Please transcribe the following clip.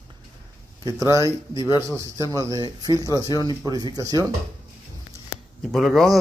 que trae diversos sistemas de filtración y purificación. Y por lo que vamos a